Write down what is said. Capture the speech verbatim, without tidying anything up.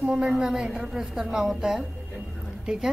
Moment में हमें enter press करना होता है, ठीक है।